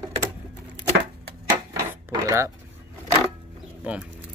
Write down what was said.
Just pull it up. Boom.